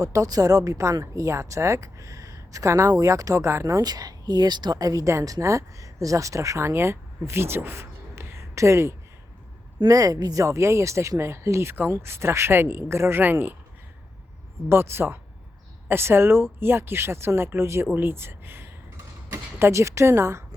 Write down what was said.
Bo to, co robi pan Jacek z kanału Jak to ogarnąć, jest to ewidentne zastraszanie widzów. Czyli my, widzowie, jesteśmy Liwką straszeni, grożeni. Bo co? SLU, jaki szacunek ludzi ulicy? Ta dziewczyna.